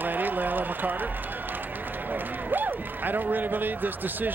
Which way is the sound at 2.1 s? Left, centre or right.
Right.